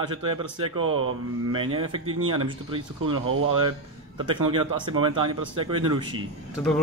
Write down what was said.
Že to je prostě jako méně efektivní a nemůže to projít suchou nohou, ale ta technologie na to asi momentálně prostě jako jednodušší. To by bylo.